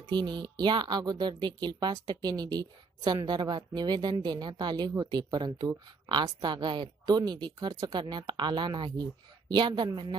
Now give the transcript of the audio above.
वतीने या अगोदर देखील 5% निधी संदर्भात निवेदन देण्यात आले होते, परंतु आजतागायत तो निधी खर्च करण्यात आला नाही. या दरम्यान.